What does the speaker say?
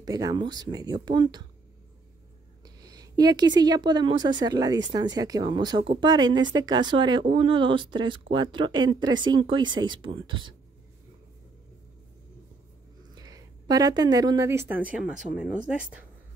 Pegamos medio punto. Y aquí sí ya podemos hacer la distancia que vamos a ocupar. En este caso haré 1, 2, 3, 4, entre 5 y 6 puntos, para tener una distancia más o menos de esta.